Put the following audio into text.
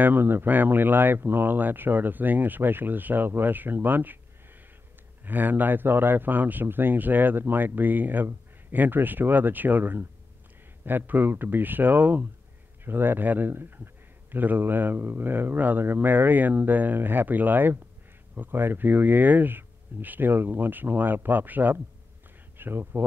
And the family life and all that sort of thing, especially the Southwestern bunch. And I thought I found some things there that might be of interest to other children. That proved to be so. So that had a little, rather merry and happy life for quite a few years, and still once in a while pops up, so forth.